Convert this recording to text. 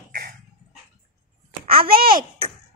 Awake.